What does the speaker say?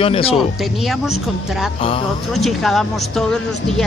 No, teníamos contrato. Nosotros llegábamos todos los días.